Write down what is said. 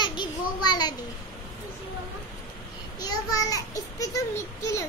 लगी वो वाला दे, ये वाला, इस पे तो मिट्टी।